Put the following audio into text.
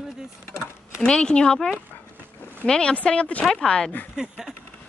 Manny, can you help her? Manny, I'm setting up the tripod.